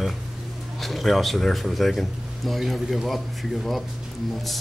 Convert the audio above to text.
Playoffs are there for the taking. No, you never give up. If you give up, then that's